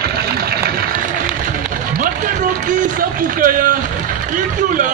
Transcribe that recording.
Makadoki sapukaya itula.